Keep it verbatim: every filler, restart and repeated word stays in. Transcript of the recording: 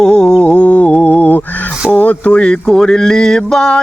ও তুই করলি বা।